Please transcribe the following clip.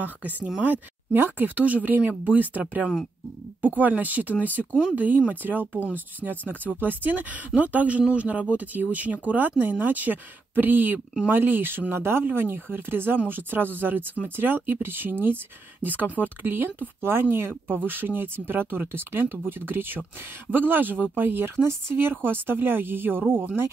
Мягко снимает. Мягко и в то же время быстро, прям буквально считанные секунды, и материал полностью снят с ногтевой пластины. Но также нужно работать ей очень аккуратно, иначе при малейшем надавливании фреза может сразу зарыться в материал и причинить дискомфорт клиенту в плане повышения температуры, то есть клиенту будет горячо. Выглаживаю поверхность сверху, оставляю ее ровной.